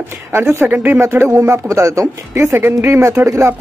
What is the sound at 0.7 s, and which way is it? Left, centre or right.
Speech, right.